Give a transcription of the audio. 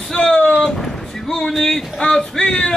ציווני על ספירת.